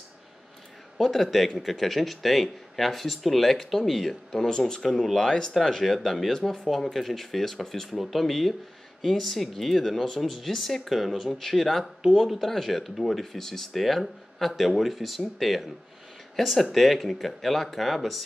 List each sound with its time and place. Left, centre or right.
0.9 s speech: centre
4.3 s speech: centre